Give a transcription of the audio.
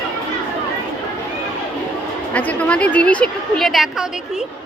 আচ্ছা, তোমাদের জিনিস একটু খুলে দেখাও দেখি।